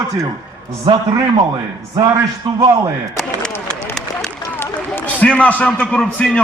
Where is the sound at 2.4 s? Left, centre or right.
Right.